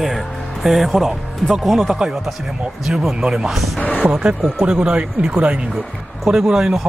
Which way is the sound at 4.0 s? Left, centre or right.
Centre.